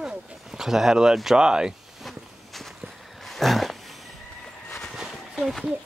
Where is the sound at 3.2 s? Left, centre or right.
Centre.